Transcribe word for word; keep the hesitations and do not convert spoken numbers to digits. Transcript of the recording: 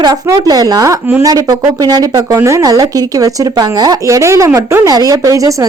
Rough நோட்ல எல்லாம் முன்னாடி பக்கம் பின்னாடி பக்கம்னு நல்லா கிறுக்கி வச்சிருப்பாங்க. இடையில மட்டும் நிறைய பேஜஸ்.